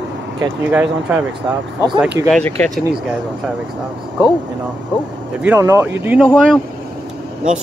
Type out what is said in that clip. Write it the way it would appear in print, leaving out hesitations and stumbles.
Catching you guys on traffic stops. Okay. It's like you guys are catching these guys on traffic stops. Cool. You know. Cool. If you don't know, do you know who I am? No,